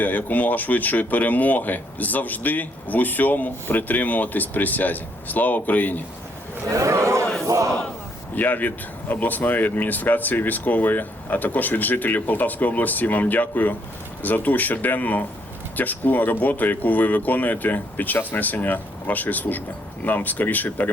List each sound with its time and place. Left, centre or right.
0.0 s speech: left
6.7 s speech: right
7.4 s battle cry: right
8.4 s speech: left